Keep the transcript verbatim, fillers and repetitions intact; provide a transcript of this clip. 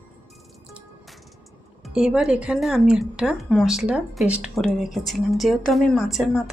এবার এখানে আমি একটা মশলা পেস্ট করে রেখেছিলাম, যেহেতু আমি মাছের মাথা।